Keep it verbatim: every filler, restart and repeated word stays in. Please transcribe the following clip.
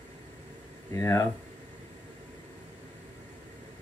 You know?